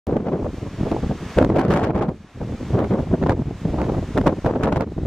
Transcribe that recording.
(no speech)